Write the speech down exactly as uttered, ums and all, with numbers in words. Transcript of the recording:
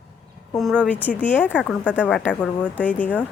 কুমড়ো বিচি দিয়ে কাঁকরোল পাতা বাটা করব। তো এইদিকে।